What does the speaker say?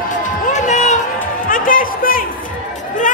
Uno, Akashbhai.